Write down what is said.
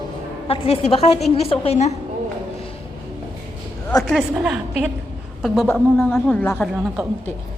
At least, di ba, kahit English okay na? At least malapit. Pagbaba mo ng ano, lakad lang ng kaunti.